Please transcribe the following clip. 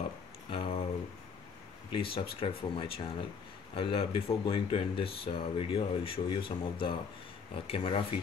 Please subscribe for my channel. Before going to end this video, I will show you some of the camera features.